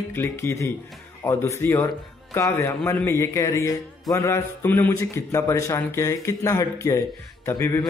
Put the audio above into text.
Click की थी। और दूसरी ओर काव्या मन में ये कह रही है, वनराज तुमने मुझे कितना परेशान किया है, कितना हर्ट किया है, तभी भी मैं।